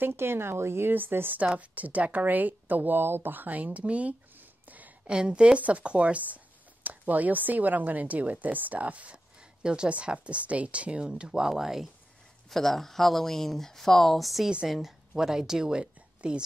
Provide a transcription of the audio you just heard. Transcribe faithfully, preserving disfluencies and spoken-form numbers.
Thinking I will use this stuff to decorate the wall behind me. And this, of course, well, you'll see what I'm gonna do with this stuff. You'll just have to stay tuned while I, for the Halloween fall season, what I do with these.